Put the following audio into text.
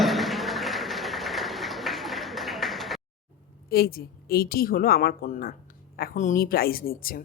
এই যে এইটি হলো আমার কন্যা, এখন উনি প্রাইজ নিচ্ছেন।